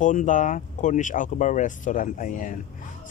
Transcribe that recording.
Honda Corniche Al Khobar Restaurant. Ayan.